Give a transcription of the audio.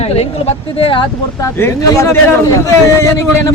ಎಂಕುಲು ಬತ್ತಿದೆ ಆತು ಕೊಡ್ತಾ.